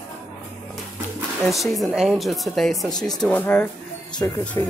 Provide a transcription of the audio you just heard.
And she's an angel today, so she's doing her trick-or-treating.